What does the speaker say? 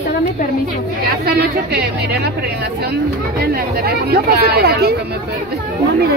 Te da mi permiso. Ya esta noche que miré la peregrinación en el teléfono. Yo pasé por aquí. Lo que me perdí. No, mire.